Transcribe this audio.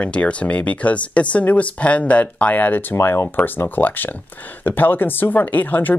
And dear to me because it's the newest pen that I added to my own personal collection. The Pelikan Souverän 800